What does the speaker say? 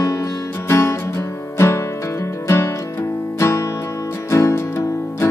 (no speech)